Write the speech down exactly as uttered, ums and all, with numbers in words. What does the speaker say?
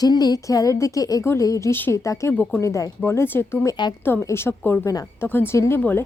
ঝিল্লি খেয়ালের দিকে এগোলেই ঋষি তাকে বকুনি দেয়, বলে যে তুমি একদম এসব করবে না। তখন ঝিল্লি বলে।